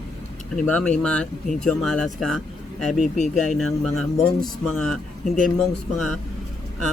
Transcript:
Di ba, medyo malas ka, ay bibigay ng mga monks, mga, hindi monks, mga